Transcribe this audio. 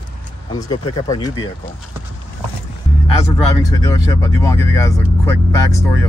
And let's go pick up our new vehicle. As we're driving to the dealership, I do want to give you guys a quick backstory of